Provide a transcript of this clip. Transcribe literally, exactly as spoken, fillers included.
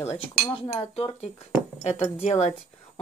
Можно тортик этот делать.